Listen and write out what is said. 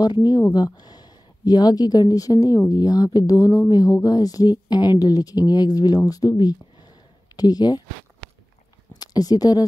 और नहीं होगा, या की कंडीशन नहीं होगी, यहाँ पे दोनों में होगा, इसलिए एंड लिखेंगे, x belongs to be, ठीक है। इसी तरह।